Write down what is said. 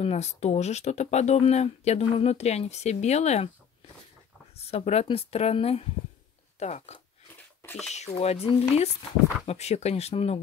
У нас тоже что-то подобное. Я думаю, внутри они все белые. С обратной стороны. Так, еще один лист. Вообще, конечно, много.